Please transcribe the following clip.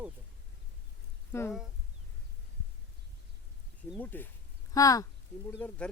होतं. ही मूठ आहे. ही मूठ जर धरली.